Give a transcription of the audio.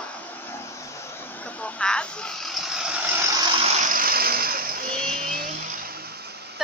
Capão Raso. E